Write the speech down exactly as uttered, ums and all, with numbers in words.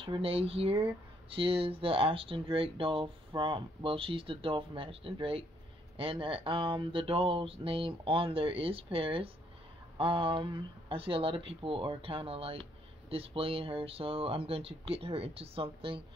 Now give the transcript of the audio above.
Renee here. She is the Ashton Drake doll from, well, she's the doll from Ashton Drake. And uh, um, the doll's name on there is Paris. Um, I see a lot of people are kind of like displaying her, so I'm going to get her into something.